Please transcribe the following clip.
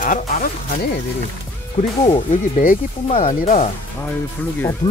알아서 가네, 애들이. 그리고 여기 메기뿐만 아니라 아, 여기 블루길.